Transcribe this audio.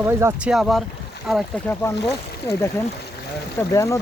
সবাই যাচ্ছি আবার আর একটা খ্যাপ আনবো। এই দেখেন একটা ভ্যানও।